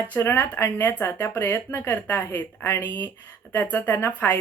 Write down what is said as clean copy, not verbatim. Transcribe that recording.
आचरणात आणण्याचा त्या प्रयत्न करत आहेत आणि त्याचा त्यांना फायदा.